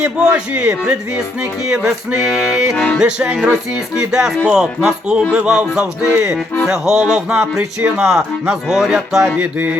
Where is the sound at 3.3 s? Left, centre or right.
Centre.